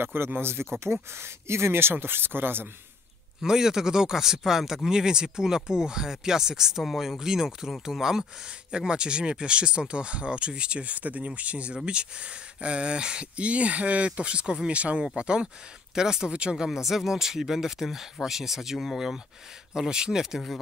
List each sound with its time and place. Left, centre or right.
0.0 s speech: right
3.4 s speech: centre